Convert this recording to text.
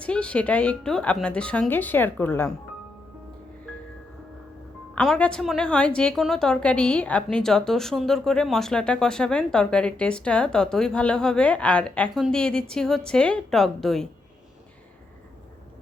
সেটাই একটু আপনাদের সঙ্গে শেয়ার করলাম। আমার কাছে মনে হয় যে কোনো তরকারি আপনি যত সুন্দর করে মশলাটা কষাবেন তরকারির টেস্টটা ততই ভালো হবে। আর এখন দিয়ে দিচ্ছি হচ্ছে টক দই।